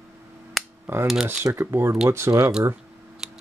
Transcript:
on this circuit board whatsoever.